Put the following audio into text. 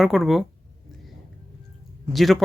করব 0.